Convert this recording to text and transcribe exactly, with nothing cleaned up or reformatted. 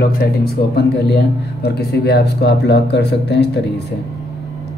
Lock settings को open कर लिया और किसी भी ऐप्स को आप लॉक कर सकते हैं इस तरीके से।